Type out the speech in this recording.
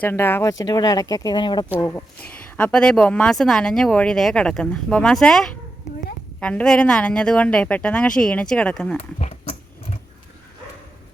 ആ കൊച്ചിന്റെ കൂടെ ഇടയ്ക്കൊക്കെ ഇവൻ ഇവിടെ പോകും. അപ്പോൾ അതേ ബൊമ്മാസ് നനഞ്ഞ കോഴി ഇതേ കിടക്കുന്നു. ബൊമ്മാസേ, രണ്ടുപേരും നനഞ്ഞത് കൊണ്ടേ പെട്ടെന്ന് അങ്ങ് ക്ഷീണിച്ച് കിടക്കുന്നു.